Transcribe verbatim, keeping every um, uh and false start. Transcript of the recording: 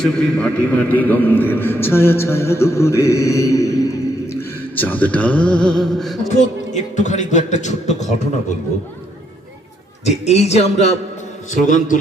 চুপি মাটি মাটি গন্ধের ছায়া ছায়া দুপুরে চাঁদটা। অল্প একটুখানি দু একটা ছোট্ট ঘটনা বলবো যে এই যে আমরা স্লোগান তুলে।